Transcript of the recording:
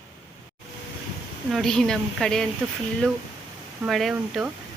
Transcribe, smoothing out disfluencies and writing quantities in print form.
ನೋಡಿ, ನಮ್ಮ ಕಡೆ ಅಂತೂ ಫುಲ್ಲು ಮಳೆ ಉಂಟು.